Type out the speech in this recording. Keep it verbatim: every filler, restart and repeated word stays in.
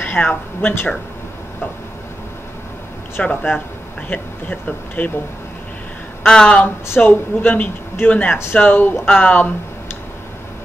Have winter. Oh, sorry about that. I hit, hit the table. Um, so we're gonna be doing that. So, um,